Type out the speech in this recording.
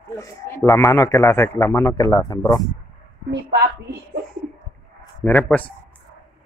La mano que la sembró. Mi papi. Miren pues.